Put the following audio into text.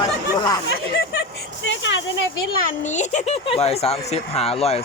อยู่ร้าน เสียค่ะจะได้ปิดร้านนี้ 135 100